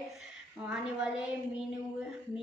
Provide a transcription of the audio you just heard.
आने वाले।